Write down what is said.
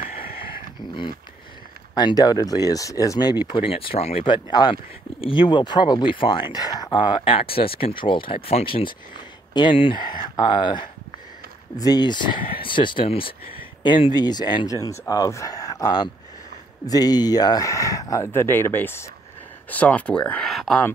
Undoubtedly is maybe putting it strongly, but you will probably find access control type functions in these systems, in these engines of the database software.